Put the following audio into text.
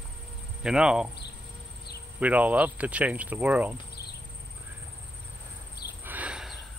You know, we'd all love to change the world.